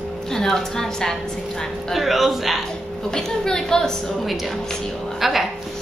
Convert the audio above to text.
I know, it's kind of sad at the same time. But real sad. But we live really close, so we do. We'll see you a lot. Okay.